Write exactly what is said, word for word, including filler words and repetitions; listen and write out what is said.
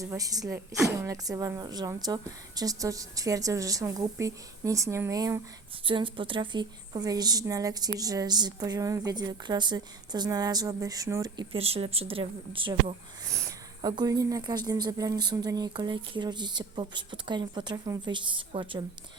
Się, się lekceważąco, często twierdzą, że są głupi, nic nie umieją. Cytując, potrafi powiedzieć na lekcji, że z poziomem wiedzy klasy to znalazłaby sznur i pierwsze lepsze drzewo. Ogólnie na każdym zebraniu są do niej kolejki, rodzice po spotkaniu potrafią wyjść z płaczem.